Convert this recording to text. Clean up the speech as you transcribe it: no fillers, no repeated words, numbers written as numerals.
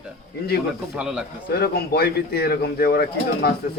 Enjoy করতেছে, খুব ভালো লাগতেছে। তো এরকম ভয়ভীতি এরকম যে ওরা কি জন্য আসতেছে।